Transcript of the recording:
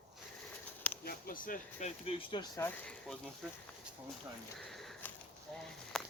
Yapması belki de 3-4 saat, bozması 10 saniye. 10.